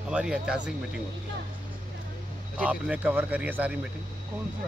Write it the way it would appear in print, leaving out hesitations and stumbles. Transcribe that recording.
हमारी ऐतिहासिक मीटिंग होती है, आपने कवर करी है सारी मीटिंग। कौन सी?